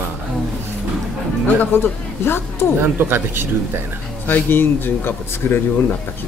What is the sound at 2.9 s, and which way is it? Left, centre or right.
Speech, right.